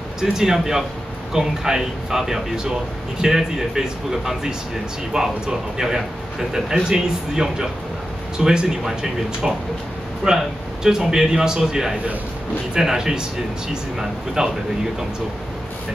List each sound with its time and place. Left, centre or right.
0.2 s speech: centre
10.2 s speech: centre